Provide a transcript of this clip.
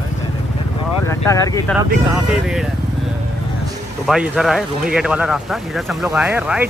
और घंटा घर की तरफ भी काफ़ी भीड़ है। तो भाई इधर है रूमी गेट वाला रास्ता, जिधर से हम लोग आए हैं। राइट।